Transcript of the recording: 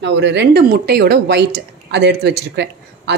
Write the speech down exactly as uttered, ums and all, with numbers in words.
நான் ஒரு ரெண்டு முட்டையோட ஒயிட் அதை எடுத்து வச்சுருக்கிறேன்.